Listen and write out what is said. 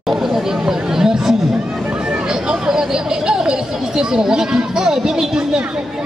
Merci. Anw fɔra de, aw yɛrɛ récépissé sɔrɔ wagati? Ah, 2019.